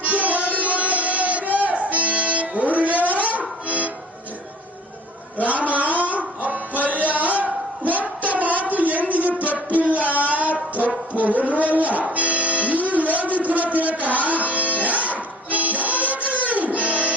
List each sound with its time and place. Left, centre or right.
0.0 s music: right
5.4 s music: right